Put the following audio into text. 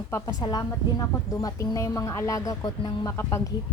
Nagpapasalamat din ako at dumating na yung mga alaga ko at nang makapag